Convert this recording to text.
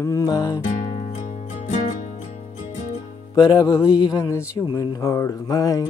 But I believe in this human heart of mine.